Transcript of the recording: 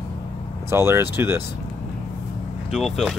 That's all there is to this. Dual filter.